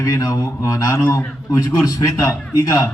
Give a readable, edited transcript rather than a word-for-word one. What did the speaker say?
ನಾವು, ನಾನು ಉಜ್ಗೂರ್ ಶ್ವೇತಾ ಈಗ.